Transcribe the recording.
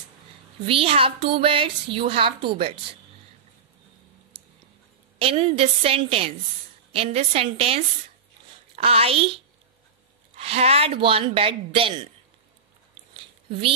We have two beds, you have two beds. In this sentence, I had one bed then. We